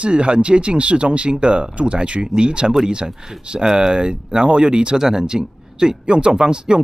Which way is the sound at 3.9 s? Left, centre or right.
Right.